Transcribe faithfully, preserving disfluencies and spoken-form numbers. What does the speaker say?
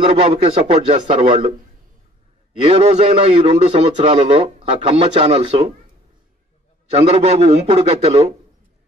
చంద్రబాబుకే support చేస్తారు వాళ్ళు. ఏ రోజైనా ఈ రెండు సంవత్సరాలలో ఆ కమ్మ ఛానల్స్ చంద్రబాబు ఉంపుడు గత్తెలు.